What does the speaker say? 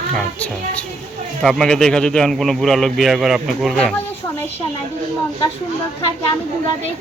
আচ্ছা আচ্ছা, তো আপনাকে দেখা যদি এখন কোনো বুড়া লোক বিয়ে করে আপনি করবেন? তাহলে সমস্যা নাই, যদি মনটা সুন্দর থাকে আমি বুড়া।